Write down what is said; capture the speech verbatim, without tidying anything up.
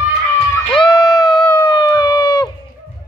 Woo!